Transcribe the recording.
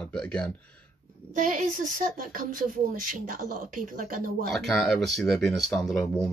But again, there is a set that comes with War Machine that a lot of people are going to want. I can't ever see there being a standalone War